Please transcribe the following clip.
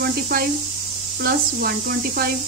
25 plus 125।